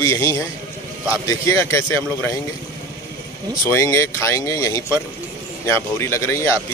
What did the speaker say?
यही हैं, तो आप देखिएगा कैसे हम लोग रहेंगे, सोएंगे, खाएंगे यहीं पर। यहाँ भौरी लग रही है, आप भी।